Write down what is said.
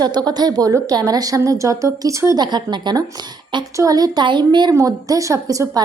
যত কথাই বলুক, ক্যামেরার সামনে যত কিছুই দেখাক না কেন, অ্যাকচুয়ালি টাইমের মধ্যে সব কিছু।